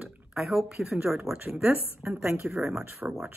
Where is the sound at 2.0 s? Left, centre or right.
Right.